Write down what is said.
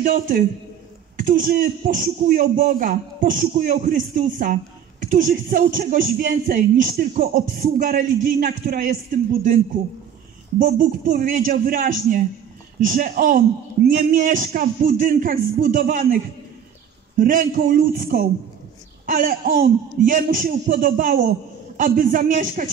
Do tych, którzy poszukują Boga, poszukują Chrystusa, którzy chcą czegoś więcej niż tylko obsługa religijna, która jest w tym budynku. Bo Bóg powiedział wyraźnie, że On nie mieszka w budynkach zbudowanych ręką ludzką, ale On, Jemu się upodobało, aby zamieszkać.